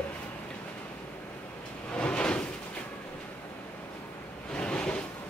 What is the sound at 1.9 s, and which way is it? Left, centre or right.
Drawer open or close, left.